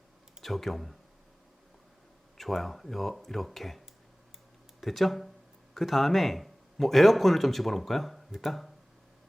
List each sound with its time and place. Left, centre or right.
0.4 s a man's voice: centre
2.4 s a man's voice: centre